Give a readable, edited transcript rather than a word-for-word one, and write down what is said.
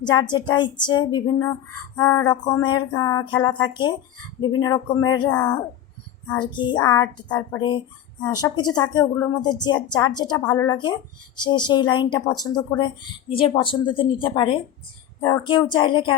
যার যেটা ইচ্ছে বিভিন্ন রকমের খেলা থাকে, বিভিন্ন রকমের আর কি আর্ট, তারপরে সব কিছু থাকে। ওগুলোর মধ্যে যার যেটা ভালো লাগে সে সেই লাইনটা পছন্দ করে নিজের পছন্দতে নিতে পারে। তো কেউ চাইলে।